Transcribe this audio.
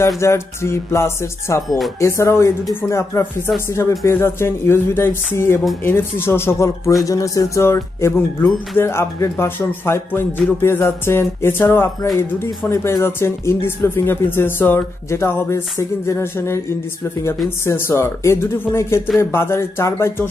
Charger 3 plus এর support. এছাড়াও এই দুটি ফোনে আপনারা ফিচার্স হিসাবে পেয়ে যাচ্ছেন USB type C এবং NFC সহ সকল প্রয়োজনীয় সেন্সর এবং ব্লুটুথের আপগ্রেড ভার্সন 5.0 পেয়ে যাচ্ছেন। এছাড়াও আপনারা এই দুটি ফোনে পেয়ে যাচ্ছেন in display fingerprint sensor, যেটা হবে সেকেন্ড জেনারেশনের in display fingerprint sensor. এই দুটি ফোনের ক্ষেত্রে বাজারে 4x64।